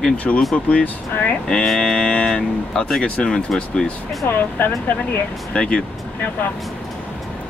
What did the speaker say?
Chalupa, please. All right. And I'll take a cinnamon twist, please. Your total $7.78. Thank you. No problem.